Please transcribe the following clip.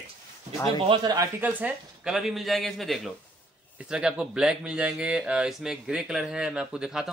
इसमें बहुत सारे आर्टिकल्स हैं, कलर भी मिल जाएंगे इसमें, देख लो। इस तरह के आपको ब्लैक मिल जाएंगे, इसमें ग्रे कलर है, मैं आपको दिखाता हूँ।